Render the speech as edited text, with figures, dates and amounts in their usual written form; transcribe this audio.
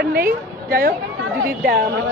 নেই। যাই হোক, যদি।